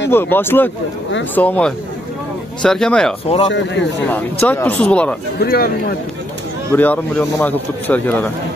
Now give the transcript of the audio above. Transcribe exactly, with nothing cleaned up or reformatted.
Bu başlık. Assalomu alaykum. Serkeme ya. Necha aytib tursiz bularga? Bir yarim. Bir yarim milliondan aytib turibdi serkalara.